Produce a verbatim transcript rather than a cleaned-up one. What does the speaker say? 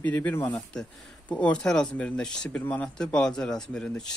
Biri bir manatdır. Bu orta razmerində ikisi bir manatdır, balaca razmerində ikisi.